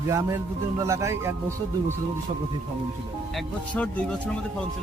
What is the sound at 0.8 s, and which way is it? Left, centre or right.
Speech, centre.